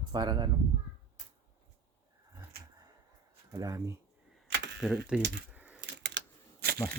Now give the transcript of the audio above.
Parang ano, madami. Pero ito yung mas